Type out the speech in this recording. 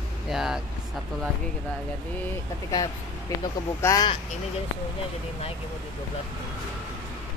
Ya, satu lagi kita, jadi ketika pintu kebuka ini jadi suhunya jadi naik Ibu di 12.